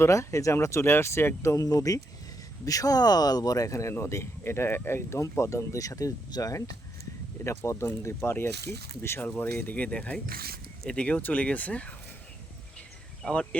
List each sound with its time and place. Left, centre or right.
0.0 s speech: left
7.4 s speech: left; by 11.9 s centre
13.2 s speech: centre